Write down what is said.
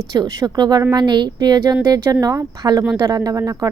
শুক্রবার মানেই প্রিয়জনদের জন্য ভালো মন্দ রান্নাবান্না করা।